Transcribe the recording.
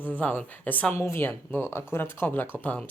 Ja sam mówiłem, bo akurat kobla kopałem.